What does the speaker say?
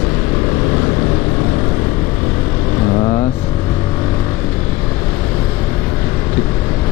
Mas.